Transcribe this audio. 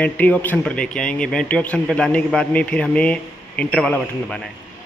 Battery option पर लेके आएंगे। बैटरी ऑप्शन पर लाने के बाद में फिर हमें इंटर वाला बटन दबाना है।